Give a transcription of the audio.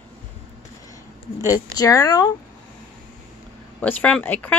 This journal was from a